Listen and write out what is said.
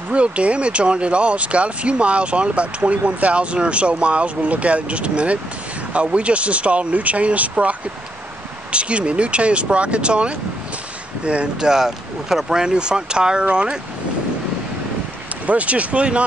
real damage on it at all. It's got a few miles on it, about 21,000 or so miles. We'll look at it in just a minute. We just installed a new chain and sprocket, new chain and sprockets on it, and we put a brand new front tire on it. But it's just really